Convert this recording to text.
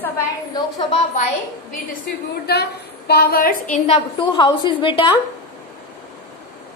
Sabha and Lok Sabha. Why we distribute the powers in the two houses, beta?